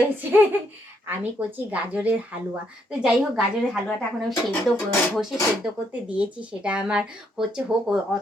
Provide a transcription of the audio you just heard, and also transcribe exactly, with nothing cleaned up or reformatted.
হয়েছে। আমি করছি গাজরের হালুয়া। তো যাই হোক, গাজরের হালুয়াটা এখন আমি সেদ্ধ ঘষে সেদ্ধ করতে দিয়েছি, সেটা আমার হচ্ছে হোক।